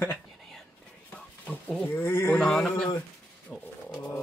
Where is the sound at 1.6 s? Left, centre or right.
Centre.